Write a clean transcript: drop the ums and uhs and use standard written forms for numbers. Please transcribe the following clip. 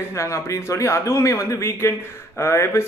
பேசினாங்க அப்படின்னு சொல்லி அதுவுமே வந்து வீக்கெண்ட்.